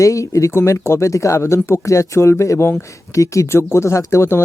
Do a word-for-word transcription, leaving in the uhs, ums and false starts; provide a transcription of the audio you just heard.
এই রিক্রুটমেন্ট কবে থেকে আবেদন প্রক্রিয়া চলবে এবং কী কী যোগ্যতা থাকতে হবে তোমাদের।